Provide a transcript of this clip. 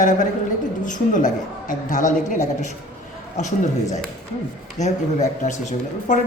প্যারা প্যারা করে লিখলে সুন্দর লাগে, এক ঢালা লিখলে লেখাটা অসুন্দর হয়ে যায়। যাই হোক, এভাবে একটা শেষ হয়ে গেল। পরের।